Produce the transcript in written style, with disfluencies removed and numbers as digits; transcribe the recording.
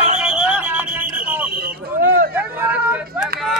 Raider को।